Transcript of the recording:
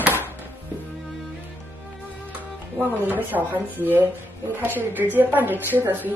忘了一个小环节，因为它是直接拌着吃的，所以。